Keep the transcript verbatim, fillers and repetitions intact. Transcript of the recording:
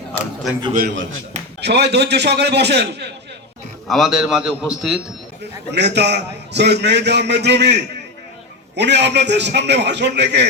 Thank you very much. সবাই ধৈর্য সহকারে বসেন। আমাদের মাঝে উপস্থিত নেতা সৈয়দ মেহেদী আহমেদ রুমি, উনি আপনাদের সামনে ভাষণ রেখে।